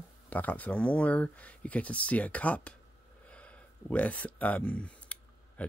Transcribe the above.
Back up some more. You get to see a cup with a